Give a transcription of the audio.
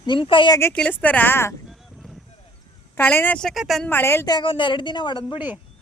ನಿಮ್ಮ ಕೈಯಾಗೆ ಕೀಳಿಸ್ತಾರಾ? ಕಳೆನಾಶಕ ತಂದು ಮಳೆಯಲ್ಲಿ ತ್ಯಾಗ ಒಂದ್ 2 ದಿನ ಹೊಡೆದ್ಬಿಡಿ.